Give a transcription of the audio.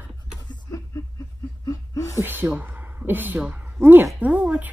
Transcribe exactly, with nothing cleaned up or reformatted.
И все. И все. Нет, ну а